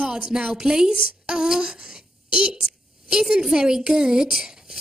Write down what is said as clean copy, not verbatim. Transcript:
Card now, please. It isn't very good.